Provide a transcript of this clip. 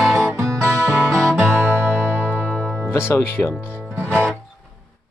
Wesołych świąt.